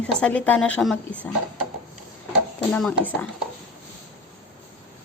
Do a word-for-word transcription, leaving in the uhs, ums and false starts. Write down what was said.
Sasalita na siya mag-isa. Ito namang isa.